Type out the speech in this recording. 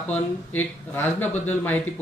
आपण एक राजम्याबद्दल माहिती.